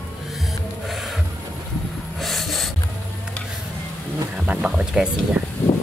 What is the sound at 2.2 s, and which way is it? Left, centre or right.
Snort, centre.